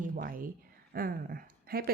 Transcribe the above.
ไว้ ให้เป็น